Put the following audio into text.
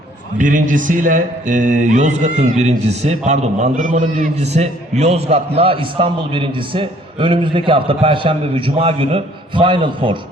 Birincisiyle Yozgat'ın birincisi, pardon Bandırma'nın birincisi, Yozgat'la İstanbul birincisi önümüzdeki hafta Perşembe ve Cuma günü Final Four.